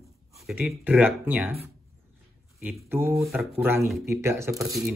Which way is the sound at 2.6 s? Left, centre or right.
Centre.